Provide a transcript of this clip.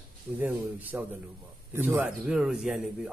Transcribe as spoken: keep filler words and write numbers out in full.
ဦးဇင်းကိုလျှောက်တယ်လို့ပေါ့။တချို့ကတပည့်တော်တို့စီကနေပြီး။